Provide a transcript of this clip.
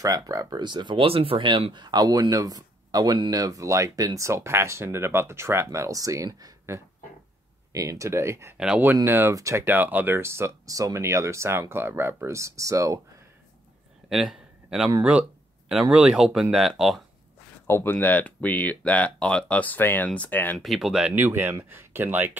Trap rappers. If it wasn't for him, I wouldn't have like been so passionate about the trap metal scene today, and I wouldn't have checked out so many other SoundCloud rappers. So, and I'm really hoping that us fans and people that knew him can like